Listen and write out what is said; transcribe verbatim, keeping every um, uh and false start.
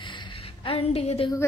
And ये देखो।